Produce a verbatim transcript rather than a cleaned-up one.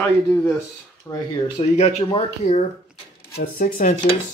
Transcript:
How you do this right here. So you got your mark here, that's six inches.